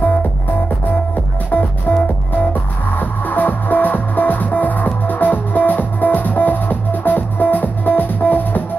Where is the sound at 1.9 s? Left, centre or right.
Left.